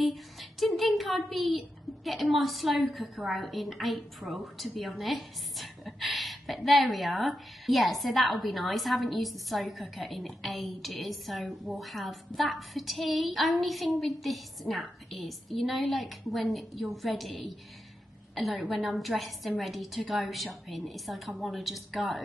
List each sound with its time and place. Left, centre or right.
0.0 s a woman's voice: centre